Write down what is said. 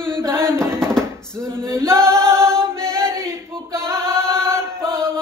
सुन लो मेरी पुकार।